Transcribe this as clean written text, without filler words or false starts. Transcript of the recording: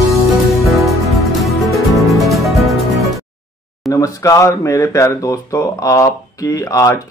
नमस्कार मेरे प्यारे दोस्तों, आपकी आज।